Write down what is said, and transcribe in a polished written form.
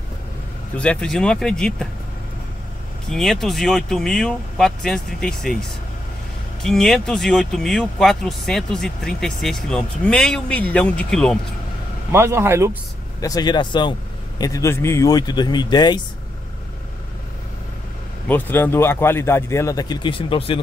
Que o Zé Frizinho não acredita. 508.436. 508.436 quilômetros. Meio milhão de quilômetros. Mais uma Hilux dessa geração entre 2008 e 2010. Mostrando a qualidade dela, daquilo que eu ensino pra você no